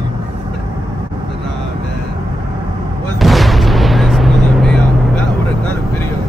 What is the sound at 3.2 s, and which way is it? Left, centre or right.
Artillery fire, centre.